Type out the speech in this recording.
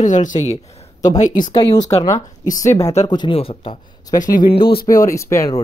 Result चाहिए तो भाई इसका यूज़ करना, इससे बेहतर कुछ नहीं हो सकता, स्पेशली विंडोज़ पे और इस पे एंड्रॉइड।